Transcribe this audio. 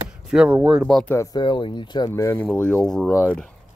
If you're ever worried about that failing, you can manually override.